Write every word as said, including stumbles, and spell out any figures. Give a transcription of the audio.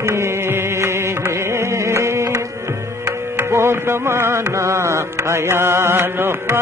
वो ज़माना ख्याल।